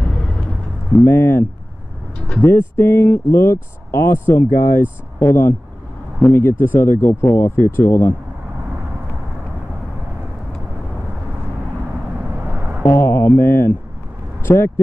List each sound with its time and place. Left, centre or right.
1.0 s speech: left
2.1 s speech: centre
2.4 s speech: left
12.4 s vehicle: centre
12.8 s speech: left
14.4 s vehicle: left